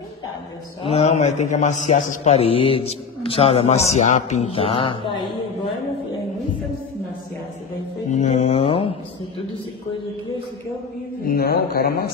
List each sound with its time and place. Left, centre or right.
0.8 s a man's voice: left
8.1 s mantra: left
11.2 s speech: left